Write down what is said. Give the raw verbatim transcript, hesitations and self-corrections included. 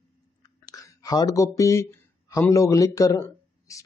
Hard copy हम लोग लिख कर।